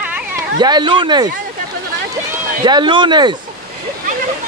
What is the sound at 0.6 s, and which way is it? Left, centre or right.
Speech, centre.